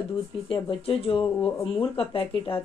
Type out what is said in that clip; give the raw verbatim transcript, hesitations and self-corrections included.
दूध पीते हैं बच्चों, जो वो अमूल का पैकेट आता।